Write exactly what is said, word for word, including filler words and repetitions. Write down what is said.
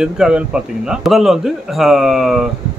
எதுக்காகன்னு பார்த்தீங்கன்னா, முதல்ல வந்து.